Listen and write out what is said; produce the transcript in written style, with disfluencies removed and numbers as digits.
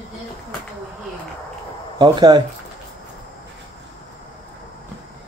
This over here. Okay.